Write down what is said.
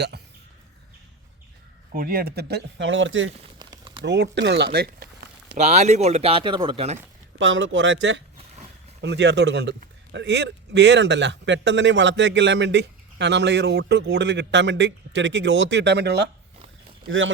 കുഴിയെടുത്തിട്ട് നമ്മൾ കുറച്ച് റൂട്ടിനുള്ള അതെ റാലി ഗോൾഡ് ടാറ്റയുടെ പ്രൊഡക്റ്റാണ്. അപ്പോൾ നമ്മൾ കുറേശ്ശെ ഒന്ന് ചേർത്ത് കൊടുക്കുന്നുണ്ട്. ഈ വേരുണ്ടല്ലോ, പെട്ടെന്ന് തന്നെ വളത്തിലേക്കെല്ലാം വേണ്ടി ആണ് നമ്മൾ ഈ റൂട്ട് കൂടുതൽ കിട്ടാൻ വേണ്ടി, ചെടിക്ക് ഗ്രോത്ത് കിട്ടാൻ വേണ്ടിയുള്ള ഇത് നമ്മൾ.